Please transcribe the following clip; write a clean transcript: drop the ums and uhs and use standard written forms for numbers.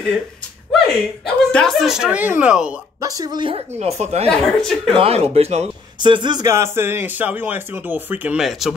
Wait, that was That's the stream though. That shit really hurt me. No, fuck that. I ain't no, That hurt you. No, I ain't no bitch. No. Since this guy said it ain't shot, we actually gonna do a freaking match. So.